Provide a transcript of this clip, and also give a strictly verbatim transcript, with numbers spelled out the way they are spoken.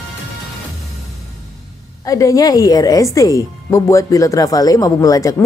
Adanya I R S T membuat pilot Rafale mampu melacak.